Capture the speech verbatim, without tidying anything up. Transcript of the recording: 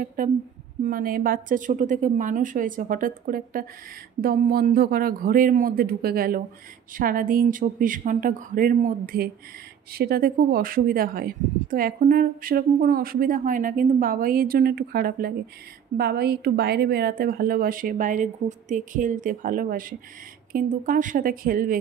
একটা মানে বাচ্চা ছোটো থেকে মানুষ হয়েছে, হঠাৎ করে একটা দম বন্ধ করা ঘরের মধ্যে ঢুকে গেল, সারাদিন চব্বিশ ঘন্টা ঘরের মধ্যে, সেটাতে খুব অসুবিধা হয়। তো এখন আর সেরকম কোনো অসুবিধা হয় না, কিন্তু বাবাইয়ের জন্য একটু খারাপ লাগে। বাবাই একটু বাইরে বেড়াতে ভালোবাসে, বাইরে ঘুরতে খেলতে ভালোবাসে, কিন্তু কার সাথে খেলবে?